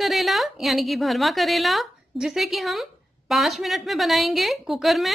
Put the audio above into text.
करेला यानी कि भरवा करेला, जिसे कि हम 5 मिनट में बनाएंगे कुकर में।